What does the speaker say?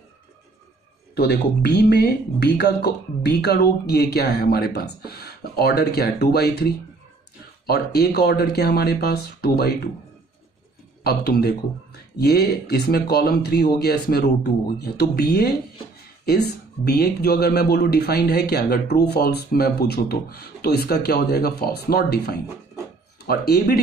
तो देखो बी में बी का रो ये क्या है हमारे पास, ऑर्डर क्या है 2/3, और ए का ऑर्डर क्या है हमारे पास 2/2। अब तुम देखो ये इसमें कॉलम 3 हो गया, इसमें रो 2 हो गया, तो B A जो अगर मैं बोलूँ डिफाइंड है क्या, अगर ट्रू फॉल्स मैं पूछूं तो इसका क्या हो जाएगा false, not defined. और ए भी।